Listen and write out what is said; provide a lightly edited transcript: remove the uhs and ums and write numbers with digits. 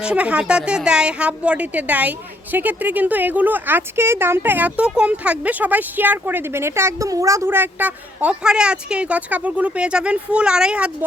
সময় হাতাতে দেয়, হাফ বডিতে দেয়, সেক্ষেত্রে কিন্তু এগুলো আজকে এই দামটা এত কম থাকবে, সবাই শেয়ার করে দিবেন। এটা একদম উড়াধুরা একটা অফারে আজকে এই গজ কাপড়গুলো পেয়ে যাবেন, ফুল 2.5 হাত।